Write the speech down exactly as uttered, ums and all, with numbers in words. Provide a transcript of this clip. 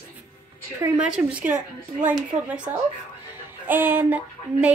Pretty much I'm just gonna blindfold myself and make.